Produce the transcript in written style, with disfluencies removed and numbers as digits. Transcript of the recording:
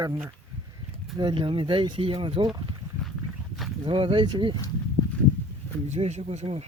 એટલે અમે જઈએ છીએ એમાં જોવા જાય છીએ. તમે જોઈ શકો છો.